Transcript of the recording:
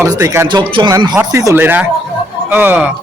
สถิติการชกช่วงนั้นฮอตที่สุดเลยนะ เออ